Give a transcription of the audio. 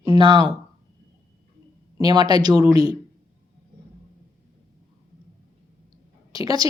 নাও, নেওয়াটা জরুরি, ঠিক আছে?